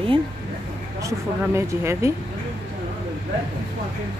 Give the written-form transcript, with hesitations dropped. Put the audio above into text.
شوفوا الرمادي هذه.